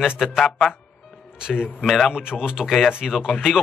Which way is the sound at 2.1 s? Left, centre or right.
Right.